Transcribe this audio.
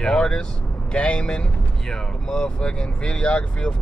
Artists, gaming, the motherfucking videography, of